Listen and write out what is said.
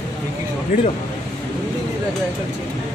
Ready रहो।